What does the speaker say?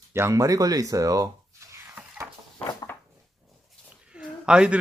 양말이 걸려 있어요. 아이들.